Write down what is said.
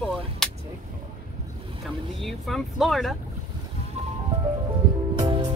Four. Take four. Coming to you from Florida.